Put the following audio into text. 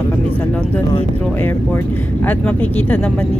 Kami sa London Heathrow Airport at makikita naman.